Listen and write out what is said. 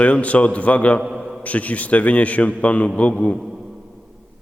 Odwaga przeciwstawienia się Panu Bogu.